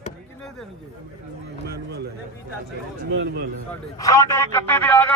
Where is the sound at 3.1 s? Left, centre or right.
Right.